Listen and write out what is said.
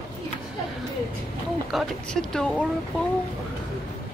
Oh God, it's adorable.